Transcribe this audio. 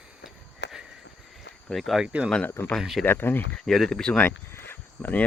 Kalau ikut hari tu memang nak tumpah yang saya datang ni. Dia ada tepi sungai. Maknanya.